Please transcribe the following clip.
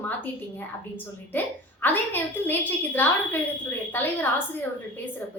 மாத்திட்டீங்க அப்படின்னு சொல்லிட்டு, அதே நேரத்தில் நேற்றைக்கு திராவிடர் கழகத்தினுடைய தலைவர் ஆசிரியர் அவர்கள் பேசுறப்ப.